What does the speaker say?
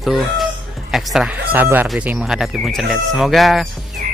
Ekstra sabar di sini menghadapi Bung Cendet. Semoga